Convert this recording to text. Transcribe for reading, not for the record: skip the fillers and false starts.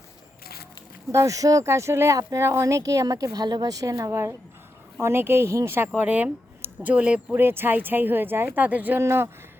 দর্শক, আসলে আপনারা অনেকেই আমাকে ভালোবাসেন, আবার অনেকেই হিংসা করে, জ্বলে পুড়ে ছাই ছাই হয়ে যায়। তাদের জন্য।